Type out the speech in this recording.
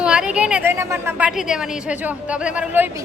હું હારી ગઈ ને તો એના મનમાં પાઠી દેવાની છે. જો તો બધા મારું લોહી પી.